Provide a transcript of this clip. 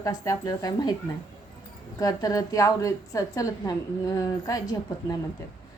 असते आपल्याला काही माहीत नाही का, तर ती आवरे चलत नाही, काय झेपत नाही म्हणतात.